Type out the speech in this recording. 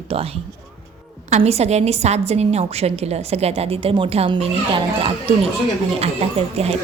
आहे. आम्ही सगळ्यांनी 7 जणींनी औक्षण केलं. सगळ्यात आधी तर मोठ्या अम्मीनी, त्यानंतर आत्तूनी आणि आता करते आहे.